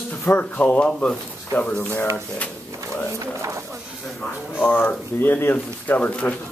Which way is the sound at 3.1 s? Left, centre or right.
Right.